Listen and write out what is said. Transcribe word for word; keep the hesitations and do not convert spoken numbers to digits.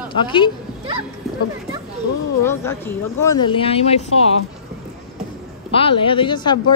Ducky? Duck. Ooh, ducky. Don't go in there, Leon. You might fall. Wow, Leah, they just have birds.